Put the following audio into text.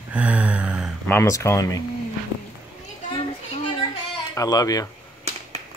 Mama's calling me. Mama's calling. I love you.